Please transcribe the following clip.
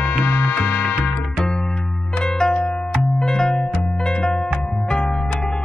(no speech)